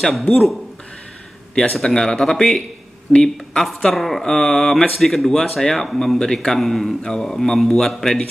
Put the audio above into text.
Buruk di Asia Tenggara. Tetapi di after match di kedua saya membuat prediksi.